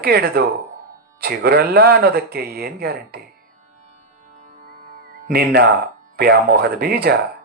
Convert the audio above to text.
ಹಿಡಿದು ಚಿಗುರಲ್ಲ ಅನ್ನೋದಕ್ಕೆ ಏನು ಗ್ಯಾರಂಟಿ? ನಿನ್ನ ವ್ಯಾಮೋಹದ ಬೀಜ.